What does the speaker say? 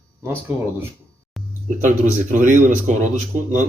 На сковородочку. І так, друзі, прогріли ми сковородочку.